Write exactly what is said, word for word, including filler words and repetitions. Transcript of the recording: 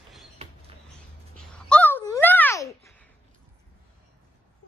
All night!